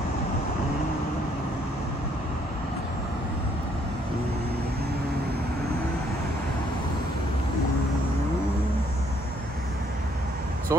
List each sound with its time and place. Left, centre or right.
10.7 s speech: centre